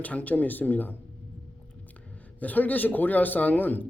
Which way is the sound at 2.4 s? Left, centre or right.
Left.